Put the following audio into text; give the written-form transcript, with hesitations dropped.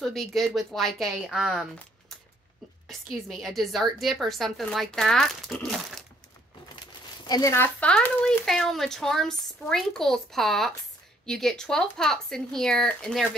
Would be good with like a, excuse me, a dessert dip or something like that. And then I finally found the Charm Sprinkles Pops. You get 12 pops in here, and they're